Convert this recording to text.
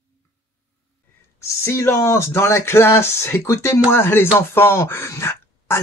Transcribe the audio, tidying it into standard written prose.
Silence dans la classe, écoutez-moi les enfants.